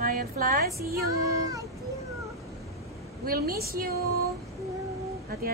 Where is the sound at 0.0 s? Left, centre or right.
Right.